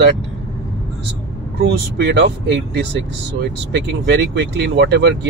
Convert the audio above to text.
That cruise speed of 86. So it's picking very quickly in whatever gear.